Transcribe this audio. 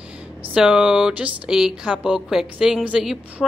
So just a couple quick things that you